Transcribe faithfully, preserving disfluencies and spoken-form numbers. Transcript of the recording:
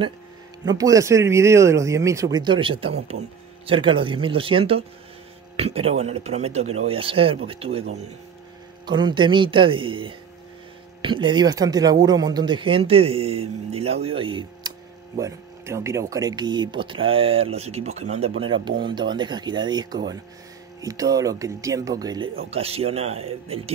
No pude hacer el video de los diez mil suscriptores, ya estamos por cerca de los diez mil doscientos. Pero bueno, les prometo que lo voy a hacer porque estuve con, con un temita de... Le di bastante laburo a un montón de gente de, del audio y bueno, tengo que ir a buscar equipos, traer los equipos que manda a poner a punto, bandejas giradiscos, bueno, y todo lo que el tiempo que le ocasiona, el tiempo.